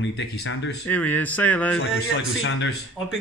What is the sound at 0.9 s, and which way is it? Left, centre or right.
Speech, centre.